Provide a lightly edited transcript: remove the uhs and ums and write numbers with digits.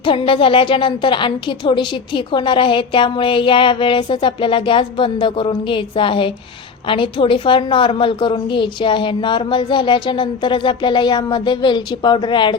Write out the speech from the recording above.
थंड झाल्याच्या नंतर आणखी थोडीशी थिक होणार आहे, त्यामुळे या वेळेसच आपल्याला गॅस बंद करून घ्यायचा आहे आणि थोडीफार नॉर्मल करून घ्यायची आहे. नॉर्मल झाल्याच्या नंतरच आपल्याला यामध्ये वेलची पावडर ॲड.